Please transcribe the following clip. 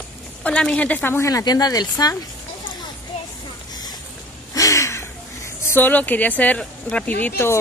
Hola mi gente, estamos en la tienda del Sam. Solo quería hacer rapidito.